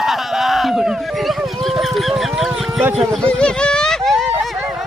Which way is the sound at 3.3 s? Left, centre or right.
Centre.